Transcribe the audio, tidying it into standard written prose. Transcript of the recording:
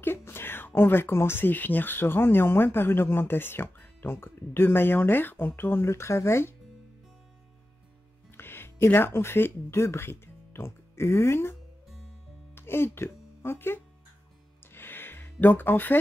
On va commencer et finir ce rang néanmoins par une augmentation. Donc deux mailles en l'air, on tourne le travail. Et là, on fait deux brides. Donc une et deux. Ok. Donc en fait,